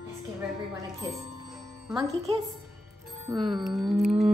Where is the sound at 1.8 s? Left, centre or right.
Centre.